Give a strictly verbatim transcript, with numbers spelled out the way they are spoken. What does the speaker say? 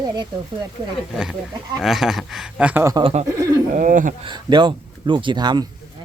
ได้ตัวเฟือดผู้ใดเป็นตัวเฟือด เออเดี๋ยวลูกสิถาม